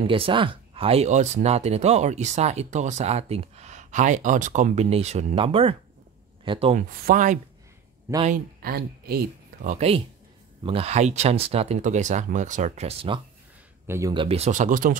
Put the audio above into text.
Guys, high odds natin ito or isa ito sa ating high odds combination number. Itong 5, 9, and 8. Okay. Mga high chance natin ito guys, mga Swertres, no? Ngayong gabi. So sa gustong